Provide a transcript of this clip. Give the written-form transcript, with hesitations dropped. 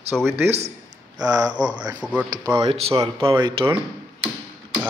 So with this, oh, I forgot to power it, so I'll power it on.